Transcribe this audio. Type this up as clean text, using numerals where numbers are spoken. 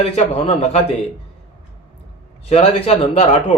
अध्यक्षा भावना नखाते, शहराध्यक्षा नंदा राठोड.